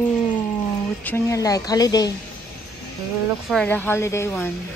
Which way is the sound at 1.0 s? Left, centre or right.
Centre.